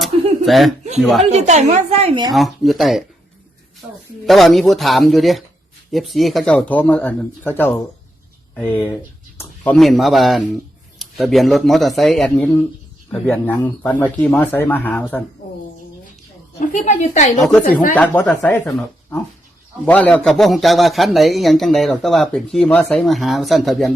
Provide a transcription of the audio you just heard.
แต่นี่วะ มันอยู่ใต้มอไซค์แหม เอาอยู่ใต้ แต่ว่ามีผู้ถามอยู่เด้ เอฟซีเขาเจ้าโทรมา อันเขาเจ้าคอมเมนต์มาว่า ทะเบียนรถมอเตอร์ไซค์แอดมิน ทะเบียนหยัง ฝันว่าขี่มอเตอร์ไซค์มาหาว่าซั่น โอ้ มันคือมาอยู่ใต้รถ เอา คือสิฮู้จักมอเตอร์ไซค์ซั่นเนาะ เอ้า บ่แล้วก็บ่ฮู้จักว่าคันใดอีหยังจังใดดอก แต่ว่าเป็นขี่มอเตอร์ไซค์มาหาว่าซั่น ทะเบียน